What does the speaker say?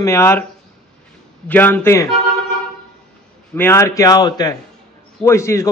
मेयार जानते हैं, मेयार क्या होता है, वो इस चीज़ को।